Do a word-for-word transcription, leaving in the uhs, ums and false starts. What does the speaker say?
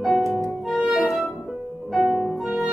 (no speech)